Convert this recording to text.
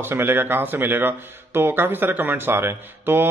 से मिलेगा, कहाँ से मिलेगा, तो काफ़ी सारे कमेंट्स आ रहे हैं। तो।